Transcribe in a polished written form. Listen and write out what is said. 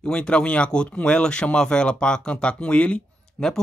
Eu entrava em acordo com ela, chamava ela para cantar com ele, né?